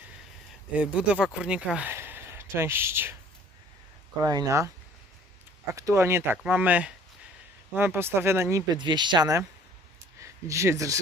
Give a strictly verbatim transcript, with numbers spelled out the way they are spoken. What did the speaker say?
Budowa kurnika, część kolejna. Aktualnie tak, mamy, mamy postawione niby dwie ściany. Dzisiaj